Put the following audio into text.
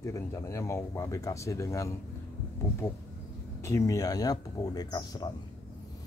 Rencananya mau Babe kasih dengan pupuk kimianya, pupuk Dekastran.